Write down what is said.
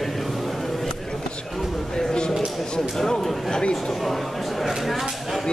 Ha vinto.